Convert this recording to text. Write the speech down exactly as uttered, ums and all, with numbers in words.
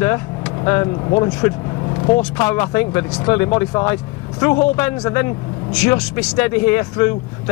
Um, one hundred horsepower, I think, but it's clearly modified. Through Hall Bends, and then just be steady here through the